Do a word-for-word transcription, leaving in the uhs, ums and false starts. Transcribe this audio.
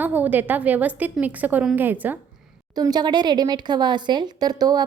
होऊ देता व्यवस्थित मिक्स करून घ्यायचं. तुमच्याकडे रेडीमेड खवा असेल तर तो.